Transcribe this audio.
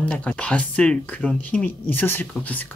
날까지 봤을 그런 힘이 있었을까 없었을까?